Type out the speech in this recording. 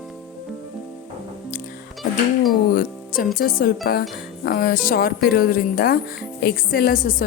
ಅದು ಚಮಚ ಸ್ವಲ್ಪ ಶಾರ್ಪ್ ಇರೋದ್ರಿಂದ ಎಗ್ಸ್ ಎಲ್ಲ.